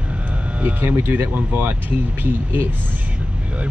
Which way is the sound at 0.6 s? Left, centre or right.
Right.